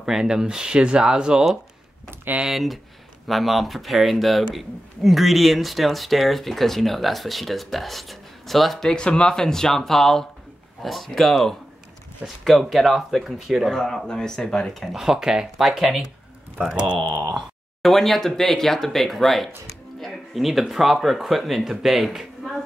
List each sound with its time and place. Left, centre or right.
0.0 s speech: centre
2.4 s speech: centre
15.0 s speech: centre
15.5 s speech: centre
16.5 s speech: centre
17.8 s speech: centre